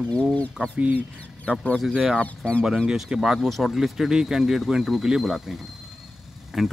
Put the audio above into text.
वो काफ़ी tough process है। आप फॉर्म भरेंगे, उसके बाद वो शॉर्ट लिस्टेड ही कैंडिडेट को इंटरव्यू के लिए बुलाते हैं।